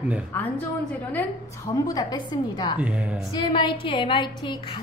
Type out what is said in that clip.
안 좋은 재료는 전부 다 뺐습니다. 예. CMIT, MIT.